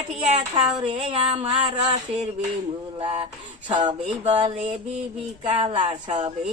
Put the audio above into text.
কাটিয়া খাও রে আমার রসের বিমুলা, সবই বলে বিবি কালা, সবই।